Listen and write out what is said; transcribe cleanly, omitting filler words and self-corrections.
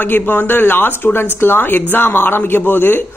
இப்போ வந்து லா ஸ்டூடெண்ட்ஸ்க்குலாம் எக்ஸாம் ஆரம்பிக்க போகுது.